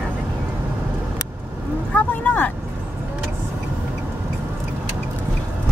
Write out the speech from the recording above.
Probably not.